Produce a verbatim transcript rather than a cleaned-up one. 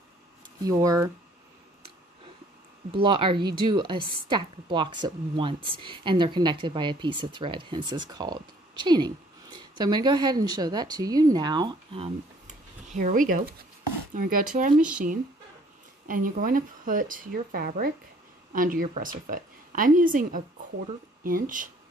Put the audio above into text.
your block, or you do a stack of blocks at once, and they're connected by a piece of thread, hence it's called chaining. So I'm gonna go ahead and show that to you now. Um, here we go. I'm gonna go to our machine, and you're going to put your fabric under your presser foot. I'm using a quarter inch.